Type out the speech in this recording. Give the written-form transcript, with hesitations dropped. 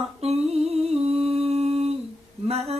Rahim.